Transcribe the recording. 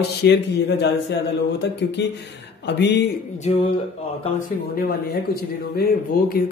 share कीजिएगा ज़्यादा से ज़्यादा लोगों तक, क्योंकि अभी जो काउंसलिंग होने वाली है कुछ ही दिनों में, वो